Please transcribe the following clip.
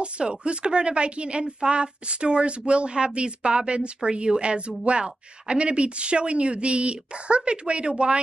Also, Husqvarna Viking and Pfaff stores will have these bobbins for you as well. I'm going to be showing you the perfect way to wind.